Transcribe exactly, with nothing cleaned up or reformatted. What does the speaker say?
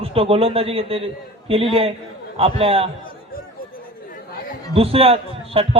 उत्कृष्ट गोलंदाजी घेतलेली केलेली आहे आपल्या दुसऱ्या षटका.